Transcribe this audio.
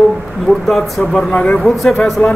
मुर्दा तसव्वुर ना करे, खुद से फैसला।